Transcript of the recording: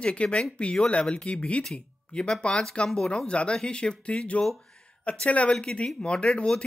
जेके bank PO level की भी थी। ये मैं 5 कम बोल रहा हूँ, ज़्यादा ही शिफ्ट थी जो अच्छे लेवल की थी। मॉडरेट वो थी।